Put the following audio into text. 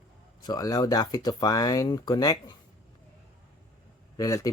So allow Daffy to find connect relative.